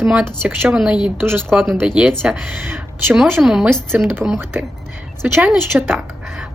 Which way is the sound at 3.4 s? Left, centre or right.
Centre.